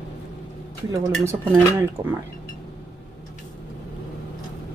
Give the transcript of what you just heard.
Y lo volvemos a poner en el comal.